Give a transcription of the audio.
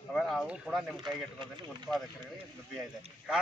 ಅವು ಕೂಡ ನಿಮ್ಮ ಕೈಗೆಟುಕದಲ್ಲಿ ಉತ್ಪಾದಕರಿಗೆ ಲಭ್ಯ ಇದೆ.